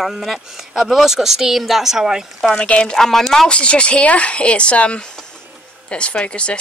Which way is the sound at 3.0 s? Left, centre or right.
Centre.